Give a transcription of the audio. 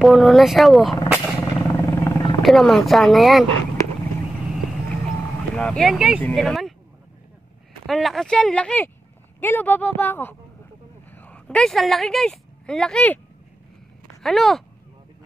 Puno na siya, oh. Ito naman, sana yan. Yan guys, ito naman. Ang lakas yan, laki. Yan, oh, bababa ako. Guys, ang laki guys. Ang laki. Ano?